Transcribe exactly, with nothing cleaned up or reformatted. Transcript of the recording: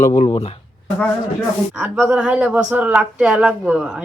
বলবো না। আট বাজার খাইলে বছর লাখ টাকা লাগবো।